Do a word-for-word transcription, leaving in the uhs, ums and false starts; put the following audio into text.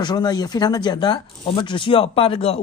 的时候呢，也非常的简单，我们只需要把这个。